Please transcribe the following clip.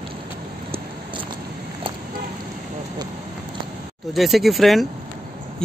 तो जैसे कि फ्रेंड।